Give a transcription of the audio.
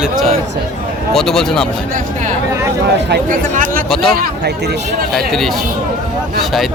চাই। কত বলছেন আপনি? কত? 37। 37।